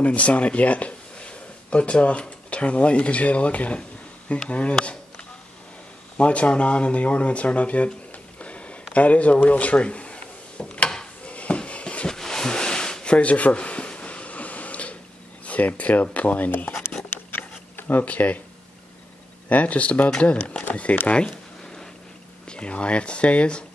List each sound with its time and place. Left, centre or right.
0.0 s speech: left
6.1 s speech: left
8.4 s a sound: left
15.4 s speech: left
17.0 s a sound: left
17.7 s speech: left
19.5 s speech: left
21.1 s a sound: centre
22.5 s speech: left